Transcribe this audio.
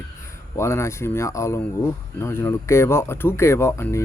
ဝါသနာရှင်များအားလုံးကိုနော်ကျွန်တော်တို့ကယ်ပေါက်အထူးကယ်ပေါက်အနေ